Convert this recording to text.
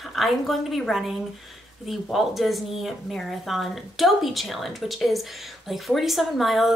I'm going to be running the Walt Disney Marathon Dopey Challenge, which is like 47 miles.